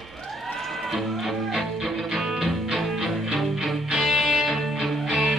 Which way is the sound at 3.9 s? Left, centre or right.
Centre.